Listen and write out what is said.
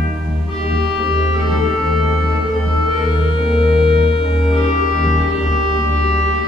(no speech)